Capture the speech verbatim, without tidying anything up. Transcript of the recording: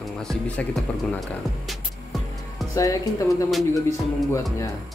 Masih bisa kita pergunakan. Saya yakin teman-teman juga bisa membuatnya.